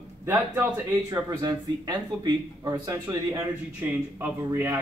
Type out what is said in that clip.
That delta H represents the enthalpy, or essentially the energy change of a reaction.